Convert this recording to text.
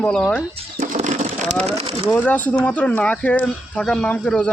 বলা হয়। আর রোজা শুধুমাত্র না খেয়ে থাকার নামকে রোজা।